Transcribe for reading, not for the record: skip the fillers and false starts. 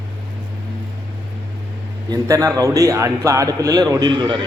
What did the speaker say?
ఎంతైనా రౌడీ, ఆ ఇంట్లో ఆడపిల్లలే రౌడీలు చూడరు.